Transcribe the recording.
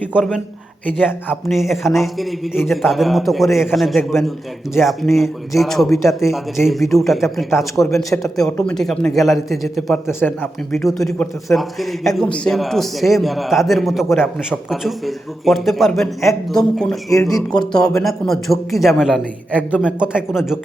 কী করবেন, এই যে আপনি এখানে এই যে তাদের মতো করে এখানে দেখবেন যে আপনি যেই ছবিটাতে যেই ভিডিওটাতে আপনি টাচ করবেন সেটাতে অটোমেটিক আপনি গ্যালারিতে যেতে পারতেছেন, আপনি ভিডিও তৈরি করতেছেন, একদম same to same তাদের মতো করে আপনি সব কিছু করতে পারবেন। একদম কোনো এডিট করতে হবে না, কোনো ঝক্কি ঝামেলা নেই, একদম এক কথায় কোনো ঝক্কি।